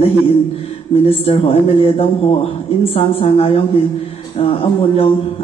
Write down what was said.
Ahin Minister ho, MLA dang ho, in sang sang a jong hi, amun jong.